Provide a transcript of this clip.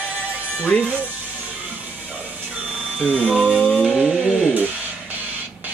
อุ้ย โอ้โห